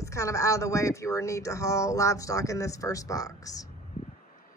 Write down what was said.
It's kind of out of the way if you were need to haul livestock in this first box.